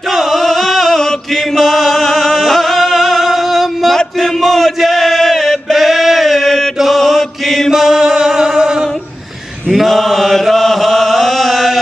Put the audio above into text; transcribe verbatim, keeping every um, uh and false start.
बेटों की माँ, मत मुझे बेटों की माँ, ना रहा।